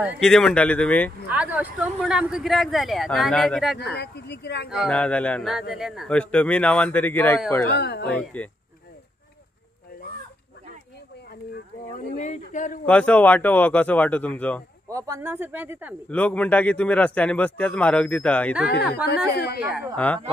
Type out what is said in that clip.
कितें म्हणटाली तुमी? आज अष्टम म्हणून आमकां गिरायक जाल्या, ना गिरायक ना. ना जाल्यार ना. अष्टमी नांवान तरी गिरायक पडला. ओके. कसो वांटो हो, कसो वांटो तुमचो? हो 50 रुपया दिता आमी. लोक म्हणटा की तुमी रस्त्यांनी बसत्याच म्हारग दिता. हितून कितें? 50 रुपया. हा.